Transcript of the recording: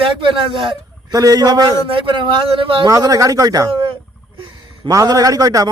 দেখবে না স্যার। তাহলে এইভাবে দেখবে না মহাজনের। মহাজনের গাড়ি কয়টা? মহাজনের গাড়ি কয়টা?